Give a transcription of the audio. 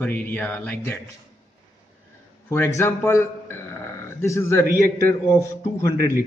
Area, like that. For example, this is a reactor of 200